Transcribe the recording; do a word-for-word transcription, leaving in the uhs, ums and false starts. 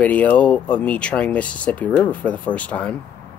Video of me trying Mississippi River for the first time.